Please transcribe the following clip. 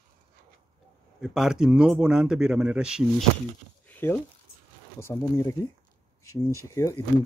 E parti nobonan ta bira manera shinishi gel. Boso por mira aki, shinishi gel. I tin.